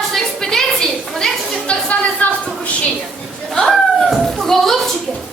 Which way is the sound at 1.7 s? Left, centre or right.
Left.